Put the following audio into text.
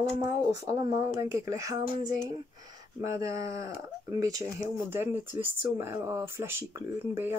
Allemaal, of allemaal denk ik, lichamen zijn. Met een beetje een heel moderne twist zo, met wat flashy kleuren bij.